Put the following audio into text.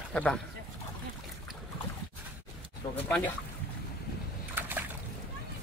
拜拜。我给关掉。